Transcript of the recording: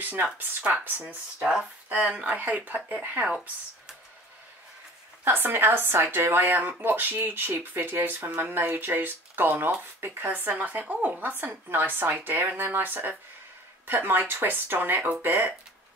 Using up scraps and stuff, then I hope it helps. That's something else I do. I watch YouTube videos when my mojo's gone off, because then I think, oh, that's a nice idea, and then I sort of put my twist on it a bit.